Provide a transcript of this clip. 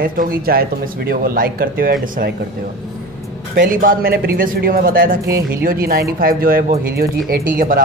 होगी, चाहे तुम इस वीडियो को लाइक करते हो या डिसलाइक करते हो। पहली बात, मैंने प्रीवियस वीडियो में बताया था कि Helio G95 जो है वो Helio G80 के बराबर।